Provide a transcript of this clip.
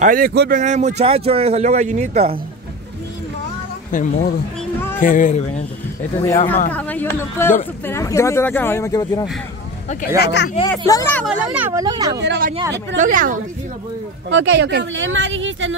Ay, disculpen a ese muchacho, salió gallinita. Ni modo. Ni modo. Ni modo. Qué vergüenza. Este se llama. La cama, yo no puedo superar que llévate la cama, yo me quiero tirar. Ok, acá. Lo grabo, lo grabo, lo grabo. Yo quiero bañarme. Lo grabo. Ok, ok. El problema, dijiste, no.